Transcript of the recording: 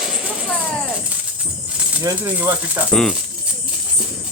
Super. நீ எழுத்து இங்க வா கிட்ட. ம்.